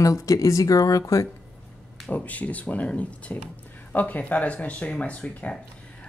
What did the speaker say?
I'm gonna get Izzy Girl real quick. Oh, she just went underneath the table. Okay, I thought I was gonna show you my sweet cat.